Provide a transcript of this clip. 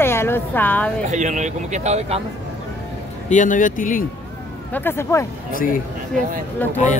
Ya lo sabe. Yo no, como que estaba de cama. Y ya no vio a Tilín. ¿No que se fue? Sí. Sí, lo estuvo.